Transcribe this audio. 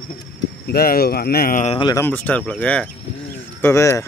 இந்த அண்ணன் இடம் பிடிச்சிட்டார் போலங்க இப்போவே.